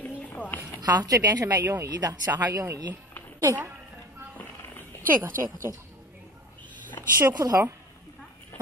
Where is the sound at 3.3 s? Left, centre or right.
Right.